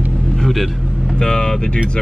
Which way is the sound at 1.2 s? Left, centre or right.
Left.